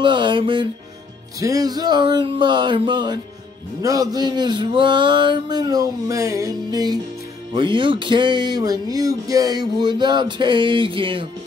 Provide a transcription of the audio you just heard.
Lyman, tears are in my mind, nothing is rhyming, oh Mandy. Well, you came and you gave without taking.